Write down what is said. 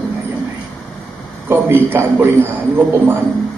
ยังไง ก็มีการบริหารงบประมาณ